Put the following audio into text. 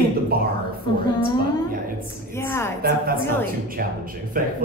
The bar for it, but yeah, that's not too challenging, thankfully.